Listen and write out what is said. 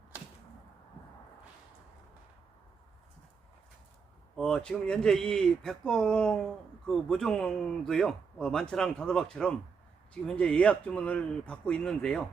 지금 현재 이 백봉 그 모종도요, 만천항 단호박처럼 지금 현재 예약 주문을 받고 있는데요.